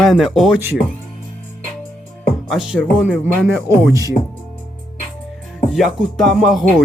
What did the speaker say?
Мене очі, аж червоні в мене очі, як у тамагочі.